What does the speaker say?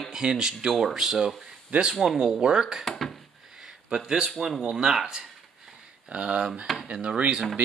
Hinge door. So this one will work, but this one will not. And the reason